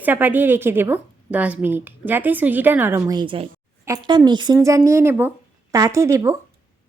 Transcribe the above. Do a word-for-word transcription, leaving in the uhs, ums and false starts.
চাপা দিয়ে রেখে দেব দশ মিনিট, যাতে সুজিটা নরম হয়ে যায়। একটা মিক্সিং জার নিয়ে নেব, তাতে দেব।